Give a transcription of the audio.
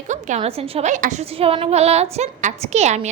কেমন আছেন সবাই? আশা করছি সবাই অনেক ভালো আছেন। আজকে আমি